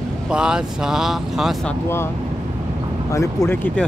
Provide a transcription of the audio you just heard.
5, 6, हा सातवा आणि पुढे किती?